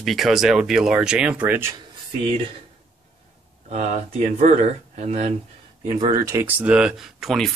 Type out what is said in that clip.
Because that would be a large amperage, feed the inverter, and then the inverter takes the 24.